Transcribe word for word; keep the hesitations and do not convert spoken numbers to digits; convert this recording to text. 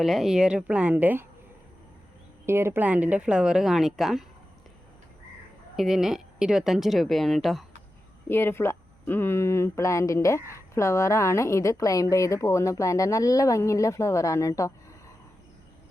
അതുപോലെ ഈ ഒരു പ്ലാന്റ് ഈ ഒരു പ്ലാന്റിന്റെ ഫ്ലവർ കാണിക്കാം. ഇതിന് ഇരുപത്തഞ്ച് രൂപയാണ് കേട്ടോ. ഈ ഒരു ഫ്ല പ്ലാന്റിന്റെ ഫ്ലവറാണ് ഇത്. ക്ലൈംബ് ചെയ്ത് പോകുന്ന പ്ലാന്റാണ്. നല്ല ഭംഗിയുള്ള ഫ്ലവറാണ് കേട്ടോ.